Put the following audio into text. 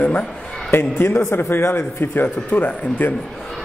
Demás. Entiendo que se referirá al edificio de la estructura, entiendo.